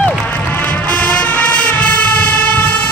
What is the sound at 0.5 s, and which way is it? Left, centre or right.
Music, centre.